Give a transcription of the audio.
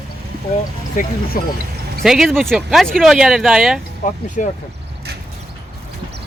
O 8,5 olur. 8,5. Kaç kilo gelir dayı? 60'a yakın.